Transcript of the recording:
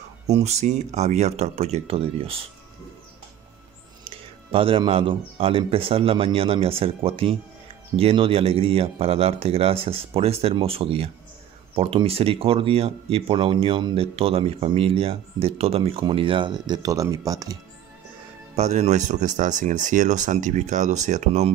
Un sí abierto al proyecto de Dios. Padre amado, al empezar la mañana me acerco a ti, lleno de alegría, para darte gracias por este hermoso día, por tu misericordia y por la unión de toda mi familia, de toda mi comunidad, de toda mi patria. Padre nuestro que estás en el cielo, santificado sea tu nombre.